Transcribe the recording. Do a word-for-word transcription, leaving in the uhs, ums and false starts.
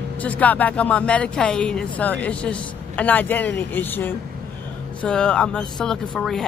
Just got back on my Medicaid, and so it's just an identity issue. So I'm still looking for rehab.